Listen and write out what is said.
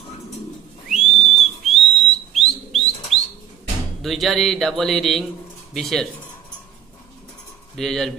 দুই জারি double E ring 20-এর, 2020।